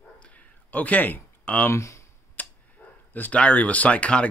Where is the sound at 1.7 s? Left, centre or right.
Left.